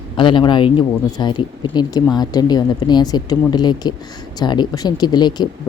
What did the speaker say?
അതെല്ലാം കൂടെ അഴിഞ്ഞു പോകുന്നു സാരി. പിന്നെ എനിക്ക് മാറ്റേണ്ടി വന്നു. പിന്നെ ഞാൻ സെറ്റ് മുണ്ടിലേക്ക് ചാടി. പക്ഷേ എനിക്കിതിലേക്ക്.